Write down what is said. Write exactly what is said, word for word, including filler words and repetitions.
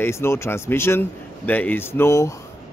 There is no transmission, there is no